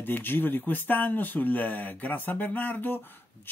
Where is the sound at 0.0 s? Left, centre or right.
Left.